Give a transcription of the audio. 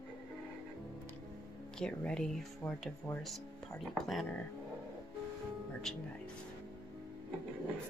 Get ready for divorce party planner merchandise.